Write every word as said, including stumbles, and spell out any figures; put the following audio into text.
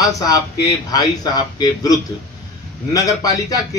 साहब के भाई साहब के विरुद्ध नगरपालिका के।